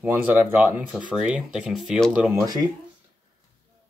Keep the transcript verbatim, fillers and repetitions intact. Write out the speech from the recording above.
Ones that I've gotten for free, they can feel a little mushy.